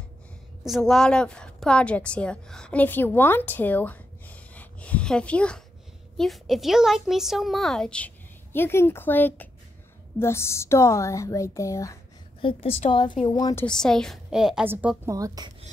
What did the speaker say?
There's a lot of projects here. And if you want to, if you like me so much, you can click the star right there. Click the star if you want to save it as a bookmark.